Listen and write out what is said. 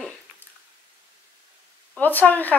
Wat zou u graag